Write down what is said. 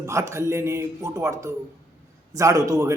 भात खाल्ल्याने पोट वाढतं, जाड होतो वगैरे.